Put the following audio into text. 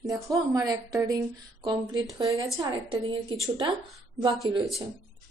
দেখো আমার একটা রিং কমপ্লিট হয়ে গেছে, আর একটা রিংয়ের কিছুটা বাকি রয়েছে।